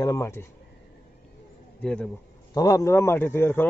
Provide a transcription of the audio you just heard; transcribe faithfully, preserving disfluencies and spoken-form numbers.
এখানে মাটি দিয়ে দেবো। তবে আপনারা মাটি তৈরি করার।